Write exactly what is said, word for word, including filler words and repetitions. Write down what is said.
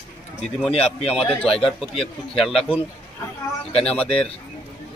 দিদিমণি, আপনি আমাদের জায়গার প্রতি একটু খেয়াল রাখুন। এখানে আমাদের।